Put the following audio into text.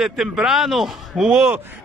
Temprano hubo.